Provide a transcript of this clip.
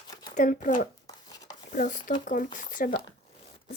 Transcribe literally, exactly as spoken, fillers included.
Ten pro, prostokąt trzeba.